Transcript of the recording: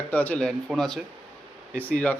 একটা আছে, land phone আছে, এসি রাখা।